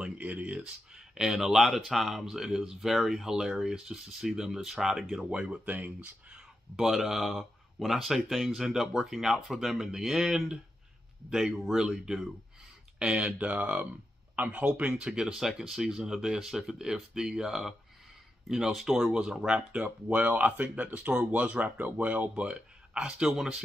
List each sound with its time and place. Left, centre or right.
0.0 s a sound: right
0.6 s speech: centre
5.7 s speech: right
6.3 s speech: centre
19.4 s speech: centre